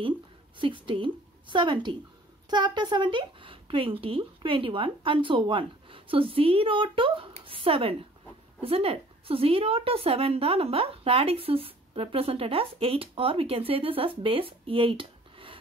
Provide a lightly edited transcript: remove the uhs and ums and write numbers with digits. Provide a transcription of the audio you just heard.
16, 17. So after 17, 20, 21 and so on. So 0 to 7, isn't it? So 0 to 7 தான் நம்ம radix is represented as 8, or we can say this as base 8.